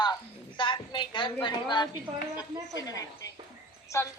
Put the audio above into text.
साथ में घर परिवार के सदस्य रहते हैं।